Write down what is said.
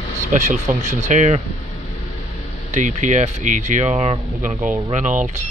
Special functions here, DPF, EGR, we're going to go Renault.